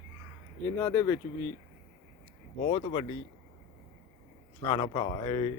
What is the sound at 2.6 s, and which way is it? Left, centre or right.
Speech, left.